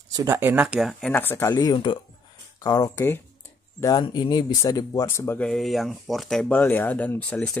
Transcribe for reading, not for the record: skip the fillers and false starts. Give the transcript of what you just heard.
Sudah enak ya, enak sekali untuk karaoke. Dan ini bisa dibuat sebagai yang portable ya, dan bisa listrik.